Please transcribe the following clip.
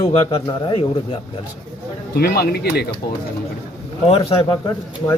उभा करणार आहे, एवढं मी आपल्याला सांगतो. तुम्ही मागणी केली आहे का पवार साहेबांकडे? पवार साहेबाकडे.